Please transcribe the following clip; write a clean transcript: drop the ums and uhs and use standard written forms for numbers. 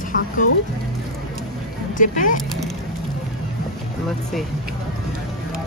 Taco. Dip it. Let's see.